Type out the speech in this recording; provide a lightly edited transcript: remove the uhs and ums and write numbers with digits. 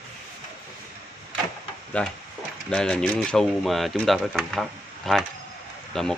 Đây là những con xu mà chúng ta phải cần thay là một.